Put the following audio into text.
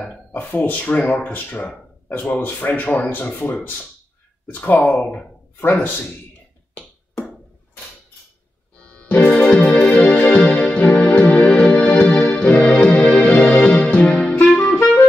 A full string orchestra, as well as French horns and flutes. It's called Frenesí.